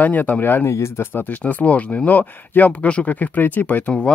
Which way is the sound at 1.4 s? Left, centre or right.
Left.